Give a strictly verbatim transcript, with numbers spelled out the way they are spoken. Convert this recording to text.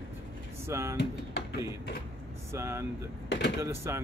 Sand, paint, sand. Got to sand.